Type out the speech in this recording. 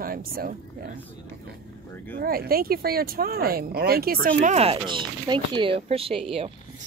So, yeah. Okay. Very good. All right. Thank you for your time. All right. Thank you so much. Thank you. Appreciate you.